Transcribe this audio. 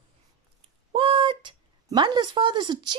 What? Mandla's father's a